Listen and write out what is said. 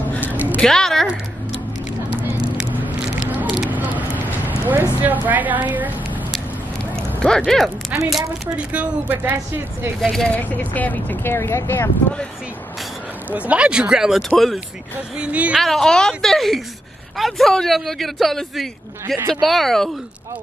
Got her. We're still right out here. God damn. I mean, that was pretty cool, but that shit's, it's heavy to carry. That damn toilet seat was. Why'd you grab a toilet seat? Because we needed. Out of all things, I told you I was gonna get a toilet seat tomorrow. Oh.